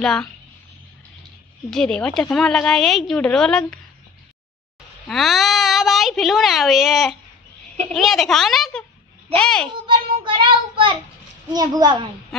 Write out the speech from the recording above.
ला। जे देखो चश्मा लगाए गए, जुड़ रो अलग। हाँ, अब आई फिलू ना हुई है। ये दिखाओ ना। ए। ऊपर मुंह करा, ऊपर। ये बुआ भाई।